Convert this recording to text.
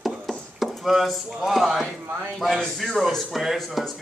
Plus y minus 0 squared, so that's